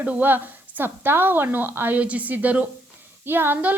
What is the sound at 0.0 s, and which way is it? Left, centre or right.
A woman's voice, right.